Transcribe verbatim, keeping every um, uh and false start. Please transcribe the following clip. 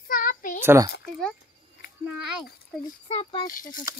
Shop आहे. चला. त्याच्यात नाही, कधी साप असतात.